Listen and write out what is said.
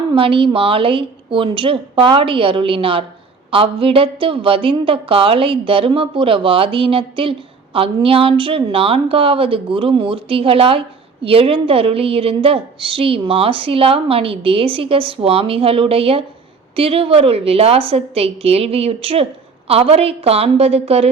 மணி மாலை ஒன்று பாடி அருளினார். அவ்விடத்து வதிந்த காலை தருமபுர வாதீனத்தில் அஞ்ஞான்று நான்காவது குருமூர்த்திகளாய் எழுந்தருளியிருந்த ஸ்ரீ மாசிலாமணி தேசிக சுவாமிகளுடைய திருவருள் விலாசத்தை கேள்வியுற்று அவரை காண்பது.